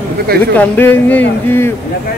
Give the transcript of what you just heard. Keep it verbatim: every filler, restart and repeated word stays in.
ഇത് കണ്ടു കഴിഞ്ഞാൽ ഇഞ്ചി.